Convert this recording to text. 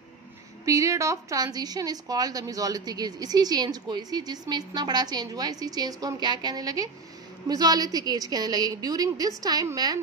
Period of transition is called the Mesolithic age. इसी change को, इसी जिसमें इतना बड़ा चेंज हुआ, इसी चेंज को हम क्या कहने लगे? मेसोलिथिक एज कहने लगे। During this time man